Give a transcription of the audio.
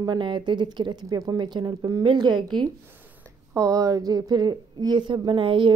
बनाए थे, जिसकी रेसिपी आपको मेरे चैनल पर मिल जाएगी। और फिर ये सब बनाए, ये।